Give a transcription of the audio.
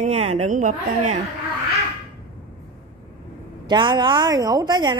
Nha, đừng bụp tao nha. Trời ơi, ngủ tới giờ.